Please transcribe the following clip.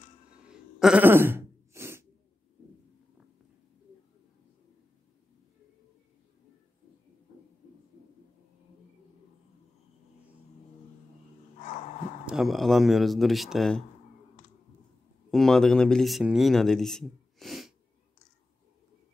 Abi alamıyoruz, dur işte. Bulmadığını bilirsin, niye inat ediyorsun?